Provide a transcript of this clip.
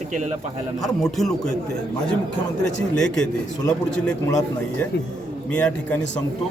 केलेलं पाहायला फार मोठे लोक आहेत ते. माजी मुख्यमंत्र्याची लेख येते, सोलापूरची लेख मुळात नाही आहे. मी या ठिकाणी सांगतो.